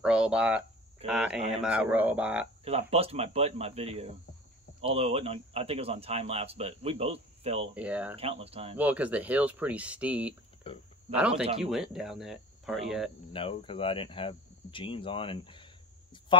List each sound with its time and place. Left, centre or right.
0.0 s speech: centre
2.6 s speech: centre
7.7 s speech: centre
8.2 s speech: centre
8.7 s speech: centre
10.6 s speech: centre
11.1 s speech: centre
13.3 s speech: centre